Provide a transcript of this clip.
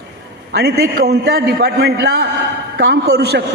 आणि ते कोणत्या डिपार्टमेंटला काम करू शकतील.